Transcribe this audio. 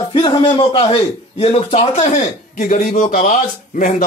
फिर हमें मौका है। ये लोग चाहते हैं कि गरीबों का आवाज मेहंदा।